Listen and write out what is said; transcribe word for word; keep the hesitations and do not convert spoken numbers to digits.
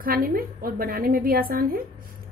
खाने में और बनाने में भी आसान है।